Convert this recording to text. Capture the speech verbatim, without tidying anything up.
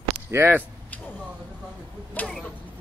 Yes.